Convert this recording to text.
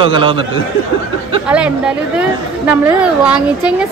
വന്നിട്ട്. അല്ല, എന്തായാലും ഇത് നമ്മള് വാങ്ങിച്ചെങ്കിൽ.